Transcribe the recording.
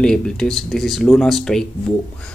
Abilities. This is Lunastrike Bow.